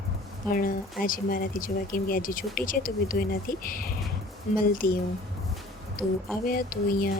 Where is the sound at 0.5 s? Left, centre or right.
Left.